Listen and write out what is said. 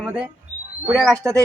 মধ্যে পুরো গাছটাতে।